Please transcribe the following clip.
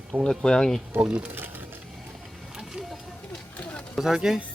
동네 고양이 먹이. 사게?